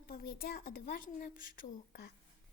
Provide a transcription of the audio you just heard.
Powiedziała odważna pszczółka.